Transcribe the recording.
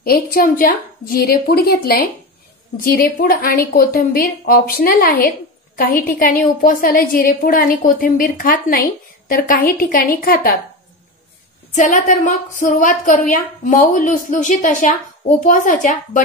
1 चमचा जिरेपूड घेतलाय. जिरेपूड आणि कोथिंबीर ऑप्शनल आहेत. काही ठिकाणी उपवासाला जिरेपूड आणि कोथिंबीर खात नाही, तर काही ठिकाणी खातात. चला तर मग सुरुवात करूया मऊ लुसलुशीत अशा उपवासाच्या.